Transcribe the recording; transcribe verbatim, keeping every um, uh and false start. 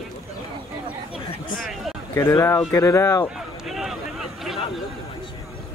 Get it out, get it out.